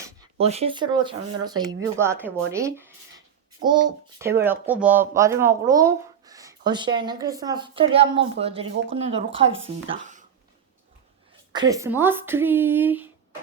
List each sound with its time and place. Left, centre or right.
0.0 s a child's voice: centre
9.9 s a sound: right
11.5 s a child's voice: centre